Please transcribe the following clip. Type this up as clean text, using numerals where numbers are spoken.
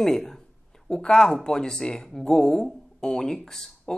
Primeira, o carro pode ser Gol, Onix ou